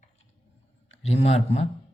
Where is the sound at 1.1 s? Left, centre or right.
Left.